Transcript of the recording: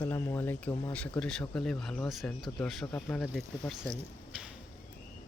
আসসালামু আলাইকুম, আশা করি সকলে ভালো আছেন। তো দর্শক, আপনারা দেখতে পাচ্ছেন।